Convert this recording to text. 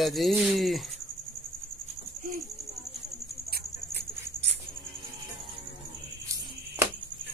जी।